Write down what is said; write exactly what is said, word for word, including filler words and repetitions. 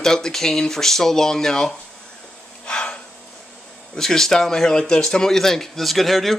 Without the cane for so long now. I'm just gonna style my hair like this. Tell me what you think. Is this a good hairdo?